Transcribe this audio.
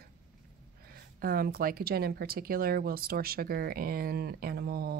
Glycogen in particular will store sugar in animal